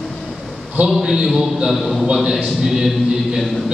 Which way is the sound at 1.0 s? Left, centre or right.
Centre.